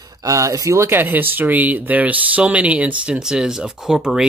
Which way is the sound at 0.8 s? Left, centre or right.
Right.